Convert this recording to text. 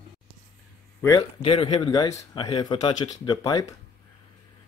Well, there you have it guys. I have attached the pipe.